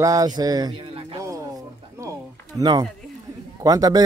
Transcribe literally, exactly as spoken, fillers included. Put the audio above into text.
Clase. No, no. No. ¿Cuántas veces?